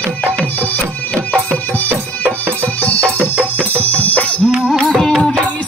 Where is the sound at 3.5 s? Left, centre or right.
Left.